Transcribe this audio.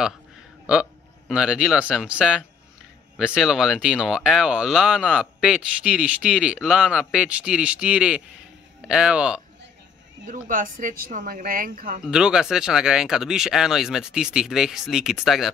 O, naredila sem vse. Veselo Valentinovo. Evo, Lana 544, Lana 544, evo. Druga srečna nagrajenka. Druga srečna nagrajenka, dobiš eno izmed tistih dveh slikic, tako da.